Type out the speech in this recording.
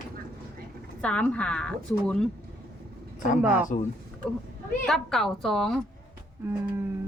350 เพิ่นบอก 350 กับ92 อืม